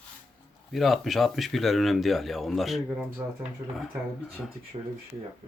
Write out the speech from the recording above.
1.60 61'ler önemli değil ya onlar. 1 gram zaten şöyle bir tane bir çentik şöyle bir şey yapıyor.